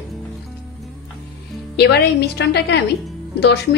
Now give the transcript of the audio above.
এবার এই মিশ্রণটাকে আমি 10 মিনিট।